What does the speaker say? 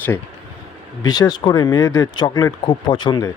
বিশেষ করে মেয়েদের চকলেট খুব পছন্দের।